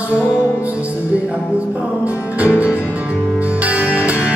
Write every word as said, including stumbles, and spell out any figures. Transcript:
Soul since the day I was born.